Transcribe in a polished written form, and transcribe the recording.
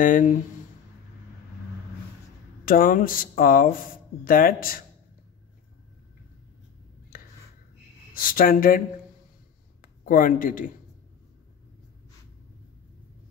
In terms of that standard quantity.